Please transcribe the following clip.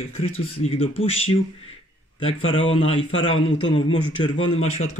Chrystus ich dopuścił, tak faraona, i faraon utonął w Morzu Czerwonym, a świat